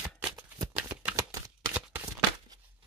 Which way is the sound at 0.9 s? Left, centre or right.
Right.